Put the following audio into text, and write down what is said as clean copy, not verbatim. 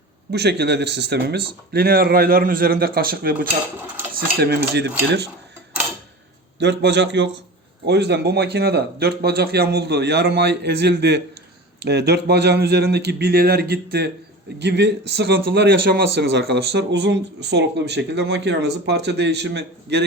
Bu şekildedir sistemimiz. Lineer rayların üzerinde kaşık ve bıçak sistemimiz gidip gelir. Dört bacak yok. O yüzden bu makinede dört bacak yamuldu, yarım ay ezildi, dört bacağın üzerindeki bilyeler gitti gibi sıkıntılar yaşamazsınız arkadaşlar. Uzun soluklu bir şekilde makinenizi parça değişimi gerek.